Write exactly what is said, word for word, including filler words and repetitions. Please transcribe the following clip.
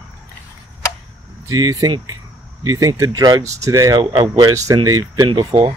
Do you think do you think the drugs today are, are worse than they've been before?